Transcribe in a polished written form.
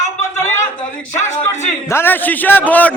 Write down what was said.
আহ্বান জানিয়ে শেষ করছি। ধানের শীষে ভোট।